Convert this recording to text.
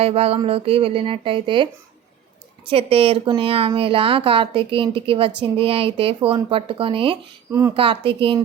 భాగంలోకి వెళ్ళినట్టయితే చెత్త ఏరుకునే ఆమెలా కార్తీక్ ఇంటికి వచ్చింది. అయితే ఫోన్ పట్టుకొని కార్తీక్.